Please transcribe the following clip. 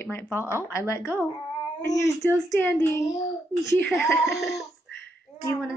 Might fall. Oh, I let go. And you're still standing. Yes. Do you want to